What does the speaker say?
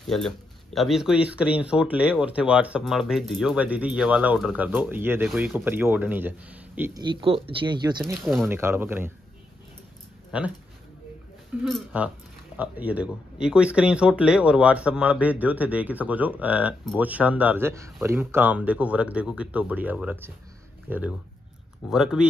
ये लो, अभी इसको स्क्रीनशॉट ले और थे व्हाट्सएप में भेज दीजिए, भाई दीदी ये वाला ऑर्डर कर दो। ये देखो, इको ऊपर यो ओढ़नी है, इको जी यो से नहीं कोनो निकाल बकरे है ना। हाँ, ये देखो, इको स्क्रीनशॉट ले और व्हाट्सएप में भेज दो, थे देख ही सको जो, बहुत शानदार है। और इम काम देखो, वर्क देखो, कितना बढ़िया वर्क है। ये देखो वर्क भी।